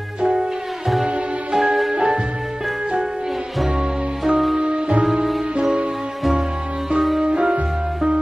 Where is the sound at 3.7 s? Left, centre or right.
Centre.